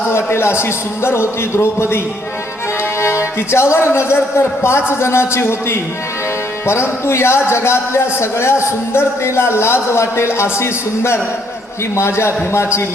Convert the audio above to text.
वाटेल अशी सुंदर होती द्रौपदी. तिच्यावर नजर तर 5 जणाची होती, परंतु या जगातल्या सगळ्या सुंदरतेला लाज वाटेल अशी सुंदर ही माझ्या भीमाची.